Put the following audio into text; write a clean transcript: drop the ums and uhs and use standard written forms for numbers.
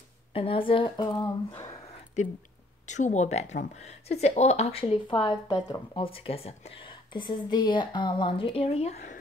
Another, the two more bedroom. So it's all actually five bedroom altogether. This is the laundry area.